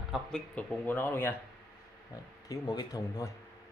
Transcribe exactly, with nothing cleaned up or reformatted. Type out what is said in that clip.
Ốc vít của của nó luôn nha. Đấy, thiếu một cái thùng thôi.